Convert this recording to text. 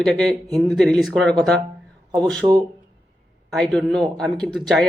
এটাকে হিন্দিতে রিলিজ করার কথা। অবশ্য I don't know, আমি কিন্তু চাই।